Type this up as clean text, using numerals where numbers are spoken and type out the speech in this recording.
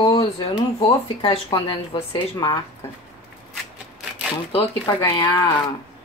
Eu não vou ficar escondendo de vocês marca. Não tô aqui pra ganhar.